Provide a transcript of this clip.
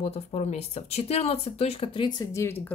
В пару месяцев. 14.39.